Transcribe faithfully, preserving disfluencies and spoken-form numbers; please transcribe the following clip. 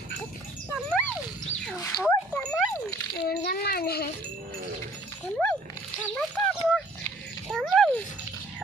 Teman. Oh, teman. Teman. Teman. Teman kamu. Teman.